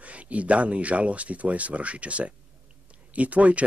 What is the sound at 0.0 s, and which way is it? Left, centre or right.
Speech, right.